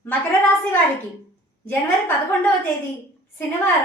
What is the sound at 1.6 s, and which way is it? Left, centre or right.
Speech, centre.